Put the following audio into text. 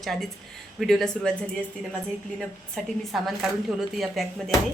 आधीच व्हिडिओला सुरुवात झाली असती ना. माझं हे क्लीनअपसाठी मी सामान काढून ठेवलं होतं, या बॅगमध्ये आहे.